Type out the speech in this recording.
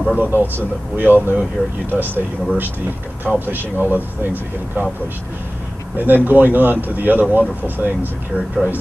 Merlin Olsen that we all knew here at Utah State University, accomplishing all of the things that he had accomplished. And then going on to the other wonderful things that characterized